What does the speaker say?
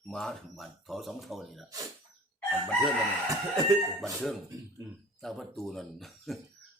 มาบ้านถอสองเท่านี่ล่ะ บันเทิงกันนี่ล่ะ บันเทิง เจ้าประตูนั่น